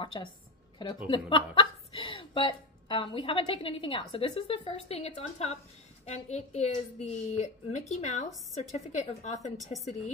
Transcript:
Watch us cut open the box. But we haven't taken anything out. So this is the first thing. It's on top, and it is the Mickey Mouse Certificate of Authenticity.